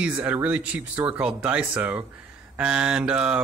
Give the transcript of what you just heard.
At a really cheap store called Daiso, and